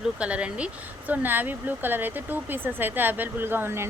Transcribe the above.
Blue colour అండి. So navy blue colour అయితే 2 pieces అయితే అవైలబుల్గా ఉన్నాయండి.